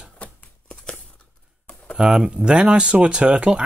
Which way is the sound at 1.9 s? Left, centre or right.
Centre.